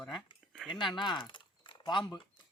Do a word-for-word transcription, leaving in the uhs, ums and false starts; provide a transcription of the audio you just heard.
போகிறேன். என்னன்னா பாம்பு.